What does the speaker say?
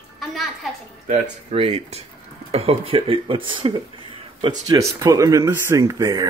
I'm not touching it. That's great. Okay, let's just put them in the sink there.